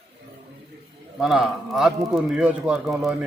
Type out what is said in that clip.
మన ఆత్మకూరు నియోజకవర్గంలోని.